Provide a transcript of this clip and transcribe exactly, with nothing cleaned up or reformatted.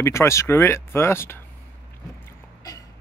Maybe try screw it first.